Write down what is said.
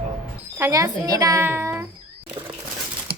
다녀왔습니다.